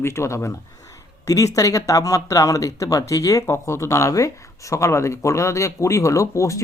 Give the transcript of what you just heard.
বৃষ্টিপাত হবে না। 30 তারিখের তাপমাত্রা আমরা দেখতে পাচ্ছি যে কত দাঁড়াবে সকালবেলা থেকে কলকাতা থেকে 20 হলেও পশ্চিম।